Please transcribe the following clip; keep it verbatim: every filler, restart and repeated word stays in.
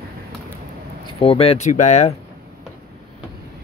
It's four bed, two bath.